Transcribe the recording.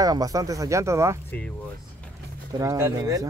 Tragan bastante esas llantas, ¿va? Sí, vos. Tragan. Está el nivel.